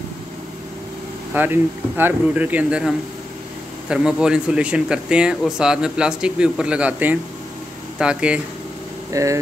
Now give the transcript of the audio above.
हर ब्रूडर के अंदर हम थर्मोकोल इंसुलेशन करते हैं और साथ में प्लास्टिक भी ऊपर लगाते हैं ताकि।